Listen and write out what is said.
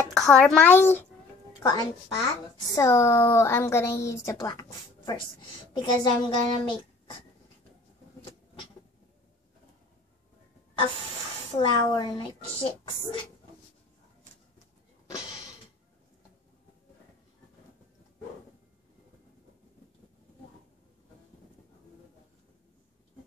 Color my kuan pa. So I'm gonna use the black first because I'm gonna make a flower in my cheeks.